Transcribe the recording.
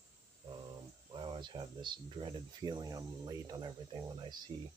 I always have this dreaded feeling I'm late on everything when I see.